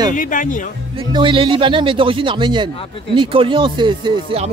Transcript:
Les Libanais, hein. Oui, les Libanais, mais d'origine arménienne. Ah, Nicolian, c'est arménien.